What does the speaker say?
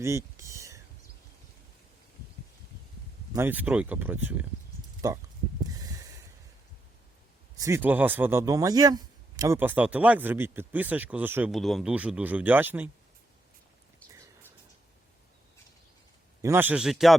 Навіть стройка працює. Так. Світло, газ, вода дома є. А ви поставте лайк, зробіть підписочку, за що я буду вам дуже-дуже вдячний. І в наше життя.